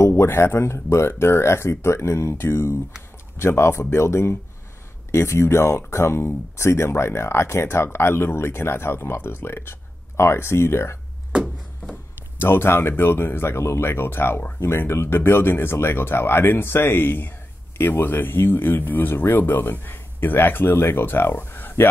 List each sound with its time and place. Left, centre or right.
0.0 s speech: left
12.4 s speech: left